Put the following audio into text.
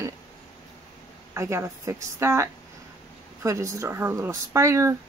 I gotta fix that. Put her little spider.